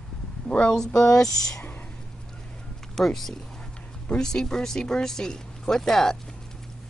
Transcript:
Rose bush. Brucey. Brucey, Brucey, Brucey. Quit that.